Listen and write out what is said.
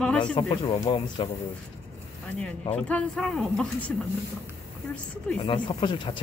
난 사포질 원망하면서 작업을. 아니. 아우. 좋다는 사람을 원망하진 않는다. 그럴 수도 있어. 난 사포질 자체.